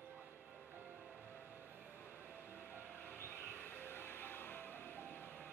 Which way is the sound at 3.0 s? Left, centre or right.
Left.